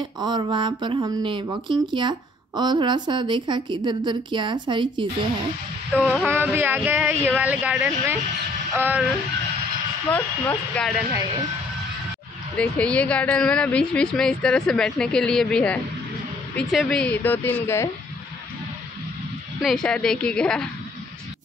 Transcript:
और वहाँ पर हमने वॉकिंग किया और थोड़ा सा देखा कि इधर उधर क्या सारी चीज़ें हैं। तो हम अभी आ गए हैं ये वाले गार्डन में और बहुत मस्त गार्डन है ये। देखिए ये गार्डन में ना बीच बीच में इस तरह से बैठने के लिए भी है। पीछे भी 2-3 गए, नहीं शायद एक ही गया।